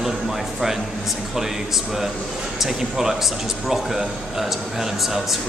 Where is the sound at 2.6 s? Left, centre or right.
Centre.